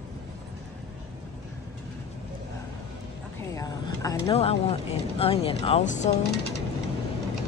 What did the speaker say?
Okay, y'all. I know I want an onion also.